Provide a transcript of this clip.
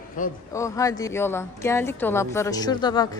Hadi. O hadi yola. Geldik dolaplara. Şurada bak.